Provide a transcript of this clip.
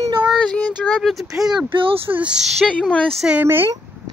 Nars you interrupted to pay their bills for this shit you want to say, me?